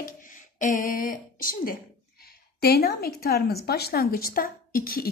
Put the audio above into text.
Şimdi DNA miktarımız başlangıçta 2.